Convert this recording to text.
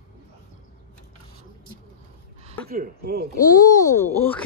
그치? 오!